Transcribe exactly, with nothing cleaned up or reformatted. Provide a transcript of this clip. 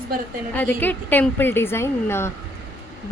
ಬರುತ್ತೆ ನೋಡಿ. ಅದಕ್ಕೆ ಟೆಂಪಲ್ ಡಿಸೈನ್.